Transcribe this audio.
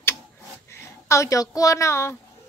Au cov kua no.